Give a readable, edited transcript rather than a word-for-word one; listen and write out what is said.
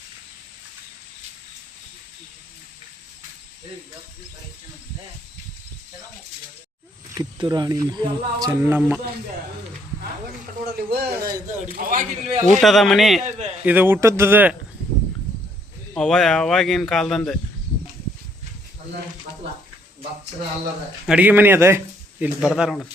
ಕಿತ್ತೂರಾಣಿ ಮಹಾ ಚೆನ್ನಮ್ಮ. ಊಟದ ಮನೆ ಇದು, ಊಟದ್ದದ ಅವಾಗಿನ ಕಾಲದಂದು. ಅಡಿಗೆ ಮನೆ ಅದ, ಇಲ್ಲಿ ಬರ್ದಾರ ನೋಡು.